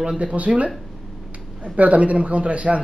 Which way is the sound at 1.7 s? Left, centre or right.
Right.